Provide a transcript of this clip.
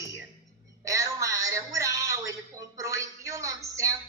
Era uma área rural, ele comprou em